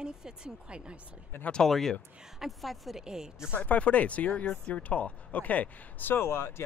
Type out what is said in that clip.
And he fits in quite nicely. And how tall are you? I'm 5'8". You're 5'8", so you're tall. Okay. So do you